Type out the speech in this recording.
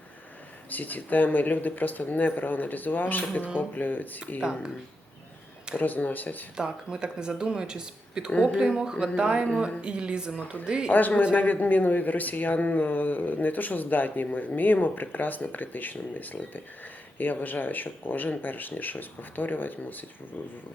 Всі ці теми люди просто не проаналізувавши, підхоплюють і розносять. Так, ми так не задумуючись, підхоплюємо, хватаємо і ліземо туди. Але ж ми, на відміну від росіян, не то що здатні, ми вміємо прекрасно критично мислити. І я вважаю, що кожен, перш ніж щось повторювати, мусить.